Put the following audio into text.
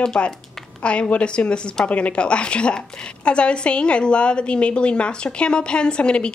But I would assume this is probably going to go after that. As I was saying, I love the Maybelline Master Camo Pen, so I'm going to be